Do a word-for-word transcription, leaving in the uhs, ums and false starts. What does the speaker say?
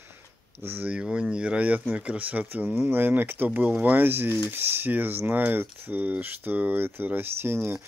За его невероятную красоту. Ну, наверное, кто был в Азии, все знают, что это растение.